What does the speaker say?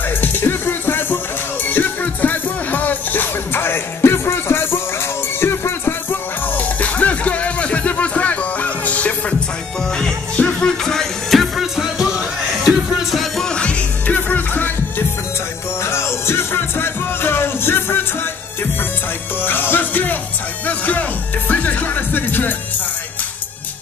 Different type of, different type of hoe. Different type, different type of, different type of. Let's go, everybody say different type. Different type of, different type, different type of, different type of, different type, different type of, different type of goals, different type, different type of. Let's go, let's go. DJ, try that second track.